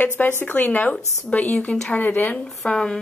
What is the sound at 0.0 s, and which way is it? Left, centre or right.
A woman's voice, left.